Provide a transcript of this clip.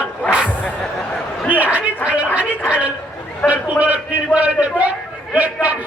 मी आणि चालेल आणि चालेल तर तुम्हाला तीन गोळ्या देतो, एक.